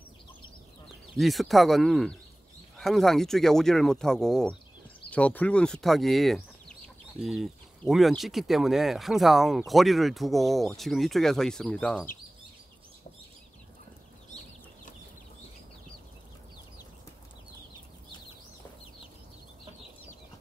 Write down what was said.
이 수탉은 항상 이쪽에 오지를 못하고 저 붉은 수탉이 오면 찍기 때문에 항상 거리를 두고 지금 이쪽에 서 있습니다.